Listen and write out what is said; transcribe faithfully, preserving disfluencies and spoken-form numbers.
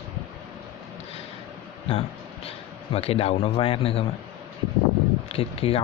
Đó. Và cái đầu nó vát nữa các bạn, cái cái góc.